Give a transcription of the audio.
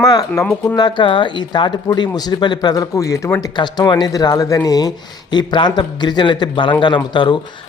నమ్ముకున్నాక ఈ తాటిపూడి ముషిడిపల్లి ప్రజలకు ఎటువంటి కష్టం అనేది రాలేదని ఈ ప్రాంత గిరిజనులు అయితే బలంగా నమ్ముతారు.